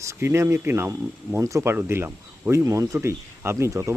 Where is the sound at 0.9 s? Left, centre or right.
Right.